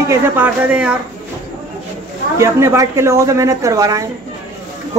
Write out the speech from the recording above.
कैसे पार्षद हैं यार कि अपने वार्ड के लोगों से मेहनत करवा रहे हैं।